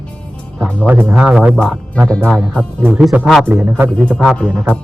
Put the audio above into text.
300ถึง500 บาทน่าจะได้นะครับ อยู่ที่สภาพเหรียญนะครับ อยู่ที่สภาพเหรียญนะครับ